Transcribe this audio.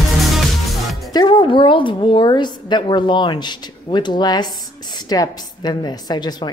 There were world wars that were launched with less steps than this. I just want